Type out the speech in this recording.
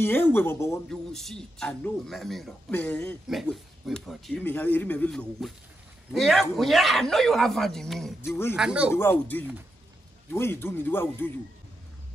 Irẹn wẹ mọ bọ. You will see it. I know. Mẹ mi rọ. Mẹ. Mẹ. Wẹ. Eri mẹ vbe lọ wẹ. Yeah, I know you have had me. The way you do me, the way I will do you. The way you do me, the way I will do you.